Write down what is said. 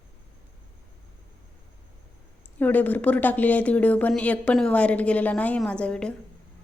एवढे भरपूर टाकलेले आहेत व्हिडिओ, पण एक पण व्हायरल गेलेला नाही आहे माझा व्हिडिओ.